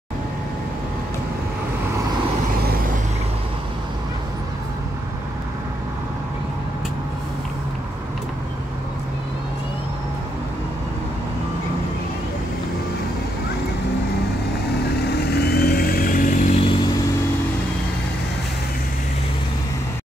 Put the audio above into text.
(no speech)